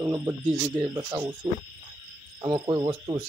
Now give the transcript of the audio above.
તમને બધી જગ્યાએ બતાવું છું. આમાં કોઈ વસ્તુ.